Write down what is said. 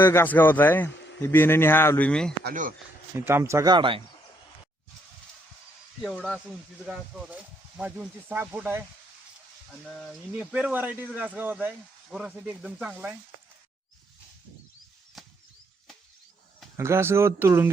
घास गावात आहे. ही बेननी हा आलोय मी. हॅलो. इथं आमचा गाडा आहे. एवढा असं उंचीचं घास गावात आहे. माझी उंची 6 फूट आहे आणि ही नेपेर व्हरायटीच घास गावात आहे. गुरासाठी एकदम चांगला आहे. घास गवत तोडून.